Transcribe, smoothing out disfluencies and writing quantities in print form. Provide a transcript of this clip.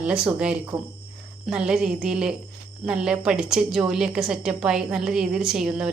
നല്ല സുഖമായിരിക്കും. നല്ല രീതിയിൽ നല്ല പഠിച്ച് ജോലിയൊക്കെ സെറ്റപ്പായി നല്ല രീതിയിൽ ചെയ്യുന്നവർ.